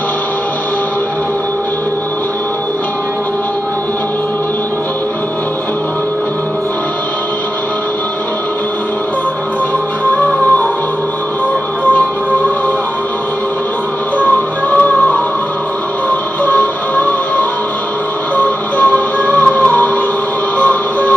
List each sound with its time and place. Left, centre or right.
14.7 s music: left
18.8 s music: left